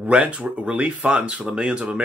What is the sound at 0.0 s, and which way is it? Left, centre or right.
Speech, right.